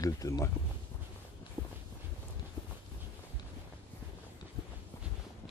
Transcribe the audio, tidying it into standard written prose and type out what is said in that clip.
قلت الماء.